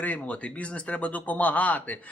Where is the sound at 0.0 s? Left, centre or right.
Left.